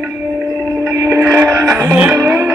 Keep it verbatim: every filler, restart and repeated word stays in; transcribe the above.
Yeah.